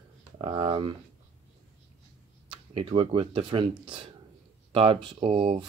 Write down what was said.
It works with different types of